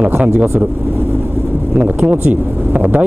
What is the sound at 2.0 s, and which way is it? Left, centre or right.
Speech, right.